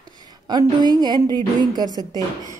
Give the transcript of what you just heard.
Undoing and redoing कर सकते हैं।